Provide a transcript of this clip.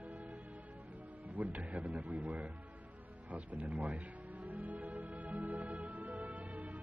Would to heaven that we were husband and wife.